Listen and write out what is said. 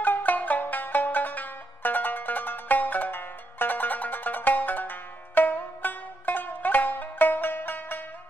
(no speech)